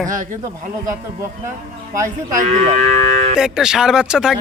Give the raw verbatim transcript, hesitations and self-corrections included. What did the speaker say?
হ্যাঁ, কিন্তু ভালো জাতের বকনা পাইছে তাই দিলাম। তো একটা ষাঁড় বাচ্চা থাকবে।